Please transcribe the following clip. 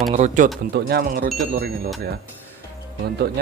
Mengerucut, bentuknya mengerucut lur ini lur ya. Bentuknya.